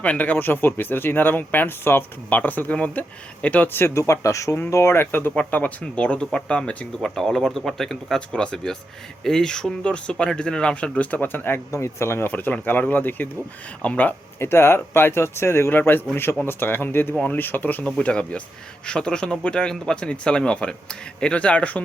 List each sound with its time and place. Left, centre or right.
0.0 s speech: centre
14.3 s speech: left